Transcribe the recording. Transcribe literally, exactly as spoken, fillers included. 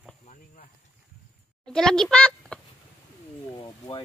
Maning lah. Aja lagi, Pak. Wah, buai.